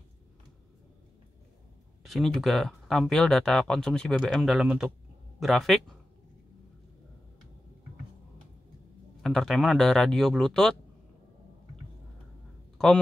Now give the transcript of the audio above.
Di sini juga tampil data konsumsi BBM dalam bentuk grafik. Entertainment ada radio Bluetooth.